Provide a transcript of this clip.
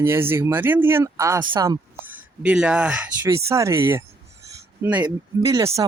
Зігмарінген, а сам біля Швейцарії, не, біля самого.